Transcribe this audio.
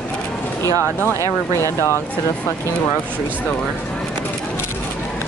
Y'all, don't ever bring a dog to the fucking grocery store.